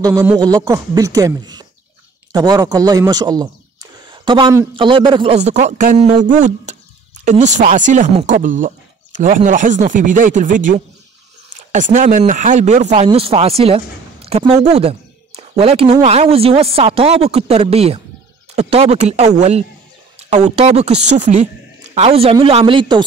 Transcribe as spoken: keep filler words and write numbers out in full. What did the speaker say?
مغلقة بالكامل، تبارك الله ما شاء الله. طبعا الله يبارك في الأصدقاء، كان موجود النصف عاسلة من قبل. لو إحنا لاحظنا في بداية الفيديو أثناء ما النحال بيرفع النصف عاسلة كانت موجودة، ولكن هو عاوز يوسع طابق التربية، الطابق الأول أو الطابق السفلي، عاوز يعمل له عملية توسيع.